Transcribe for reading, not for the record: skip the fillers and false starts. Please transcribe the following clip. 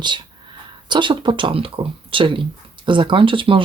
Coś od początku, czyli zakończyć.